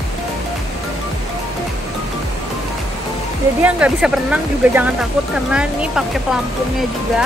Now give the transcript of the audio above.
Jadi yang nggak bisa berenang juga jangan takut karena ini pakai pelampungnya juga.